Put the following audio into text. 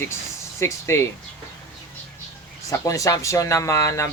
60. Sa consumption naman ng